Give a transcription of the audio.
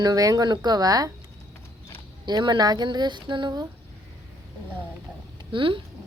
నువ్వేం కొనుక్కోవా? ఏమో నాకెందుకు ఇస్తున్నావు నువ్వు? ఉమ్?